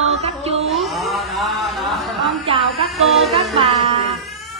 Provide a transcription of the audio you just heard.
Các chú. Con chào các cô, các bà.